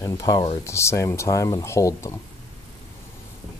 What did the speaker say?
And power at the same time and hold them.